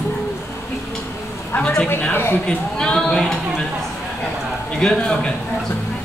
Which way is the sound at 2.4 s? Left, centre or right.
Centre.